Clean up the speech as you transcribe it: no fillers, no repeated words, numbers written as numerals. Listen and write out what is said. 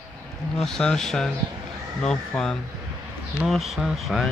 No sunshine, no fun, no sunshine.